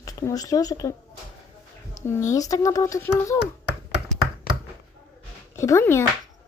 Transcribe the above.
Czy to możliwe, że to nie jest tak naprawdę dinozaur? Chyba nie.